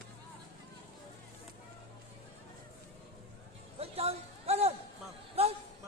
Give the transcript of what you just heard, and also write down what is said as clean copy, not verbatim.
Lencang kanan. Gerak.